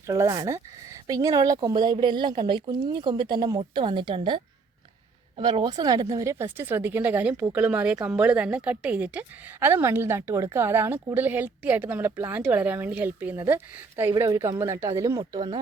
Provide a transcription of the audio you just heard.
ഉള്ളതാണ്. അപ്പോൾ ഇങ്ങനെയുള്ള കൊമ്പ് ഇവിടെ എല്ലാം കണ്ടോ, ഈ കുഞ്ഞു കൊമ്പിൽ തന്നെ മൊട്ട് വന്നിട്ടുണ്ട്. അപ്പോൾ റോസ് നടുന്നവർ ഫസ്റ്റ് ശ്രദ്ധിക്കേണ്ട കാര്യം, പൂക്കൾ മാറിയ കമ്പുകൾ തന്നെ കട്ട് ചെയ്തിട്ട് അത് മണ്ണിൽ നട്ട് കൊടുക്കുക. അതാണ് കൂടുതൽ ഹെൽത്തി ആയിട്ട് നമ്മുടെ പ്ലാന്റ് വളരാൻ വേണ്ടി ഹെൽപ്പ് ചെയ്യുന്നത്. ഇവിടെ ഒരു കമ്പ് നട്ട് അതിലും മൊട്ട് വന്നു.